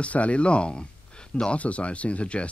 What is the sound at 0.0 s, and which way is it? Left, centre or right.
Speech, left.